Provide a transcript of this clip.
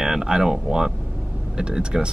And I don't want, it's gonna